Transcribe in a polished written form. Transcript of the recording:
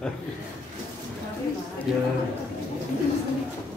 Ya.